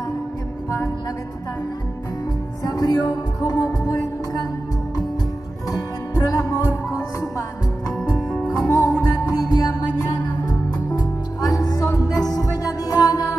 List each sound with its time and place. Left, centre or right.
2.6 s music: left
5.7 s music: left
8.0 s music: centre
8.5 s music: left